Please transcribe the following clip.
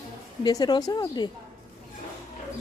เดี๋ยวสโรซอบดิ